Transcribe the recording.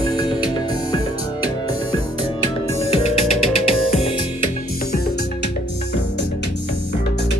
(no speech)